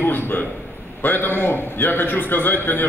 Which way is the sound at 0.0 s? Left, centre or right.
Left.